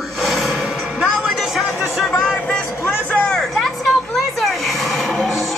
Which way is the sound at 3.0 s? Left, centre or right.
Left.